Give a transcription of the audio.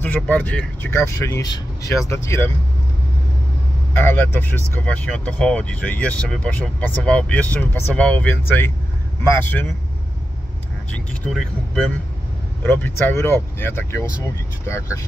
Dużo bardziej ciekawsze niż jazda tirem, ale to wszystko właśnie o to chodzi, że jeszcze by pasowało więcej maszyn, dzięki których mógłbym robić cały rok, nie? Takie usługi, czy to jakaś